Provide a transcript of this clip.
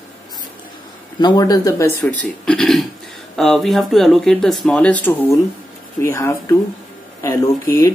Now what does the best fit say? We have to allocate the smallest hole. We have to allocate